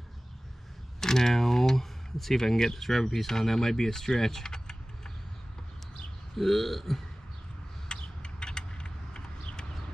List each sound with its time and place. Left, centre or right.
1.0 s speech: centre
6.3 s burping: centre
7.9 s a sound: left